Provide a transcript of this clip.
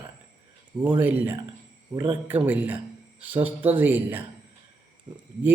ഊണില്ല, ഉറക്കമില്ല, സ്വസ്ഥതയില്ല.